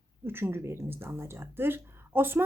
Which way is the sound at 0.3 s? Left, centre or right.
Right.